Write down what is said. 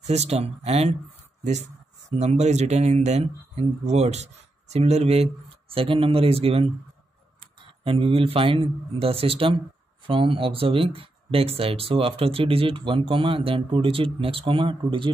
system, and this number is written in then in words. Similar way, second number is given and we will find the system from observing backside. So after 3 digit 1 comma, then 2 digit next comma, 2 digit.